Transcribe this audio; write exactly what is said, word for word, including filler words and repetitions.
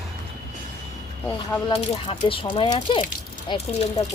তো ভাবলাম যে হাতে সময় আছে, অ্যাকুরিয়ামটা।